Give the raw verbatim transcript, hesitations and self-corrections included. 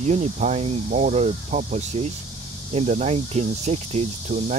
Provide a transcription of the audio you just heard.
Unifying moral purposes in the nineteen sixties to